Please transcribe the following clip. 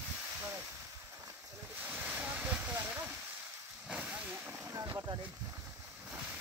अनि उनीहरू बट्टाले।